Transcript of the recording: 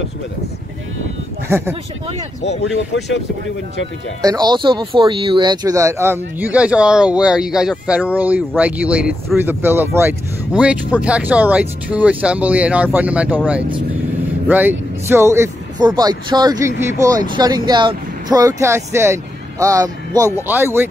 With us. Well, we're doing push-ups and we're doing jumping jacks. And also, before you answer that, you guys are aware you guys are federally regulated through the Bill of Rights, which protects our rights to assembly and our fundamental rights, right? So if for by charging people and shutting down protests and what I witnessed.